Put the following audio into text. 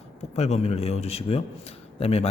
폭발 범위를 외워주시고요. 그 다음에.